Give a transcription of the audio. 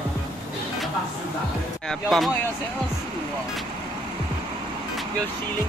有有写245哦，有70。